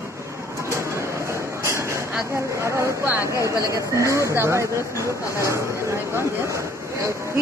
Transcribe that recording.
আগে আৰু অল্প আগে আহিব লাগে, সুন্দৰ জাগা, এইবিলাক সুন্দৰ কালাৰ আছিলে নহয়।